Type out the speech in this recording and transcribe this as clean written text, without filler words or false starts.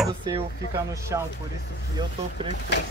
Você eu fica no chão, por isso que eu tô precoce.